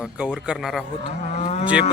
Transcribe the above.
Cover करणार आहोत. जे.